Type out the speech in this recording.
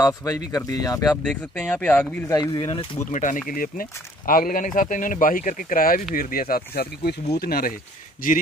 साफ सफाई भी कर दी है। यहाँ पे आप देख सकते हैं, यहाँ पे आग भी लगाई हुई है इन्होंने सबूत मिटाने के लिए अपने। आग लगाने के साथ इन्होंने बाही करके किराया भी फेर दिया साथ के साथ कि कोई सबूत ना रहे। जीरी।